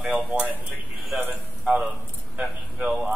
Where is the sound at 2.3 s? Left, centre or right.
Centre.